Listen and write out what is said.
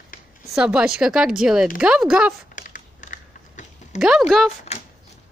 Собачка как делает? Гав-гав. Гав-гав.